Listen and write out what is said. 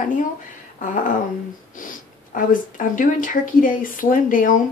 Now. I'm doing Turkey Day Slim Down.